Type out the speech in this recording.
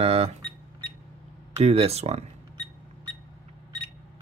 Do this one.